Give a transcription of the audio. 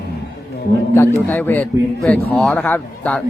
จัดอยู่ในเวทขอนะครับจัด